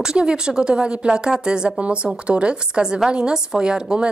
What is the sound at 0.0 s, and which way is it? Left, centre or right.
A woman's voice, centre.